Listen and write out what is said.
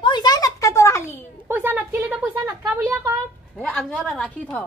পইচাই নাথাকে তোৰ খালি। পইচা নাথাকিলে তো পইচা নাথাকা বুলিয়ে কম। এই আগজোৰা ৰাখি থ।